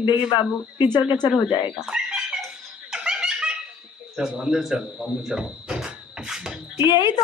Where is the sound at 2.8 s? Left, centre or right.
Centre.